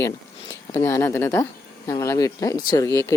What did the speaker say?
അപ്പം ഞാനതിനതാ ഞങ്ങളെ വീട്ടിലെ ചെറിയ